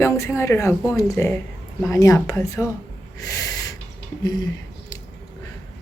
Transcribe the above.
생활을 하고 이제 많이 아파서.